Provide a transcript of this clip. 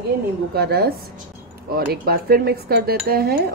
नींबू का रस और एक बार फिर मिक्स कर देते हैं।